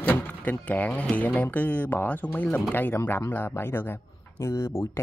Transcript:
Trên cạn thì anh em cứ bỏ xuống mấy lùm cây rậm rậm là bẫy được à, như bụi tre.